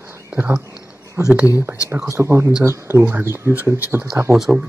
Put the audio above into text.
तर हजुरले यसमा कस्तो पाउनुहुन्छ त्यो हामीले युज गरेपछि मात्र थाहा पाउँछौँ।